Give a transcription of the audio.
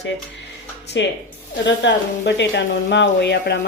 છે રતારું, બટેટાનો માવો હોય આપણા.